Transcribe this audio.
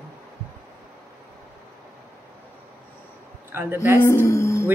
All the best.